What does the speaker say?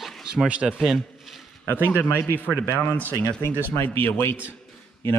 Smush that pin. I think that might be for the balancing. I think this might be a weight.